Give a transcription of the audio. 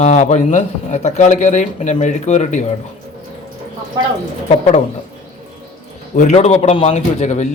അപ്പോൾ ഇന്ന് തക്കാളിക്കറിയും പിന്നെ മെഴുക്ക് പുരട്ടിയും കേട്ടോ. പപ്പടമുണ്ട്. ഒരു ലോഡ് പപ്പടം വാങ്ങിച്ചു വെച്ചേക്കാം.